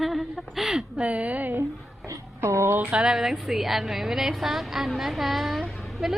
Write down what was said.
เลย โหเขาได้ไปตั้งสี่อันหน่อยไม่ได้สักอันนะคะ ไม่รู้